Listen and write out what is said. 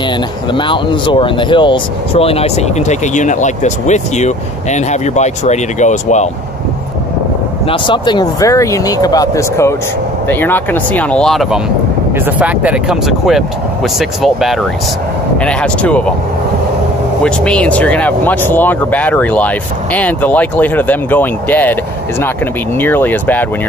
In the mountains or in the hills, it's really nice that you can take a unit like this with you and have your bikes ready to go as well. Now, something very unique about this coach that you're not going to see on a lot of them is the fact that it comes equipped with 6-volt batteries, and it has two of them, which means you're going to have much longer battery life, and the likelihood of them going dead is not going to be nearly as bad when you're